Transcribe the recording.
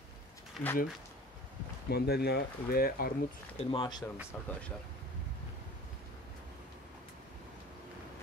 Üzüm, mandalina ve armut elma ağaçlarımız arkadaşlar.